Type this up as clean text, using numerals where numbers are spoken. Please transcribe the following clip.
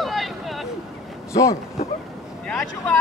Зон.